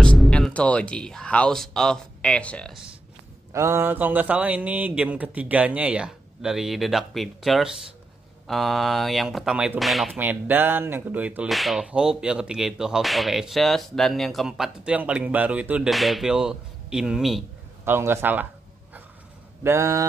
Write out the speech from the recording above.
Anthology House of Ashes. Kalau nggak salah ini game ketiganya ya dari The Dark Pictures. Yang pertama itu Man of Medan, yang kedua itu Little Hope, yang ketiga itu House of Ashes, dan yang keempat itu yang paling baru itu The Devil in Me kalau nggak salah. Dan